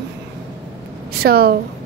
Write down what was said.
So.